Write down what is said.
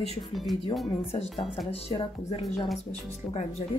يشوف الفيديو ما ينساش الضغط على الاشتراك وزر الجرس باش يوصلوا كاع الجديد.